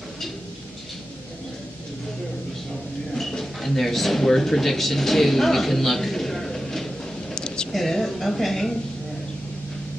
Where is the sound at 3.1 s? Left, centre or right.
Centre.